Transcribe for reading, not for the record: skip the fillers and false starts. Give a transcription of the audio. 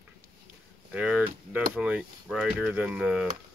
They're definitely brighter than the